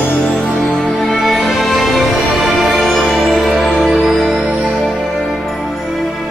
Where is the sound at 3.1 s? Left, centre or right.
Centre.